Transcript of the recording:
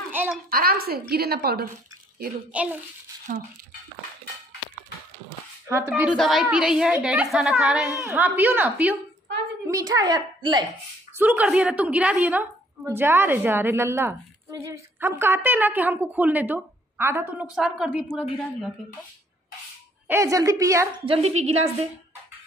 आराम से गिरे ना पाउडर। ये लो। हाँ हाँ, तो बीरू दवाई पी रही है, डैडी खाना खा रहे हैं। हाँ पियो ना, पियो, मीठा यार। ले शुरू कर दिया ना तुम, गिरा दिए ना। जा रे लल्ला, हम कहते ना कि हमको खोलने दो, आधा तो नुकसान कर दिए, पूरा गिरा दिया के। ए जल्दी पी यार, जल्दी पी, गिलास दे।